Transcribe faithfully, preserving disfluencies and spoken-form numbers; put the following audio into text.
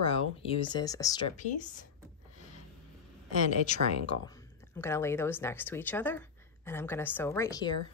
Row uses a strip piece and a triangle. I'm gonna lay those next to each other, and I'm gonna sew right here.